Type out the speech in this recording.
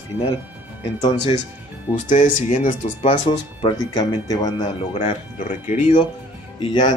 Final. Entonces, ustedes siguiendo estos pasos prácticamente van a lograr lo requerido y ya.